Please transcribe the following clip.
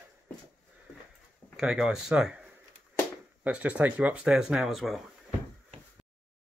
Okay guys, so let's just take you upstairs now as well.